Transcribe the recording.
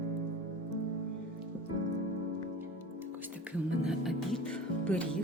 Так, ось такий у мене обід, пиріг.